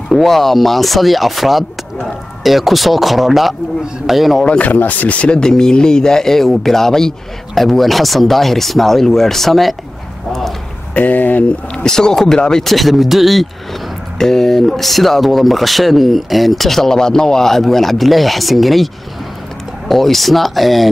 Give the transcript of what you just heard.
Waa maansadii afraad ee ku soo korodha ayaynu odhan karnaa silsiladda miinleyda ee uu bilaabay Abwaan Xasan Daahir Ismaaciil Weersame, isagoo ku bilaabay tixda Mudici. Sida aad wada maqasheen, tixda labaadna waa Abwaan Cabdilaahi Xasan Ganey oo isna.